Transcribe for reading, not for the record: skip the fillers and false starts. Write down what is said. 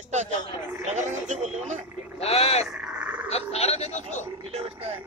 नगर निगम से बोल रहे हो ना? बस अब सारा दे दो उसको।